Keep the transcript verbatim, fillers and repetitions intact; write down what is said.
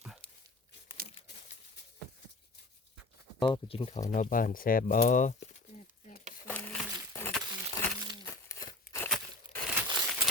ไปกินข้าวนอกบ้านแซ่บบ่ แซ่บแซ่บแซ่บแซ่บแซ่บแซ่บ.